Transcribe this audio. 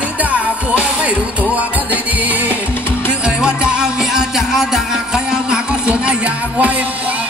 ด่าผัวไม่รู้ตัวก็เลยดี ถึงเอ่ยว่าจะเอาเมียจะเอาด่าใครเอามาก็สวนอย่างไว้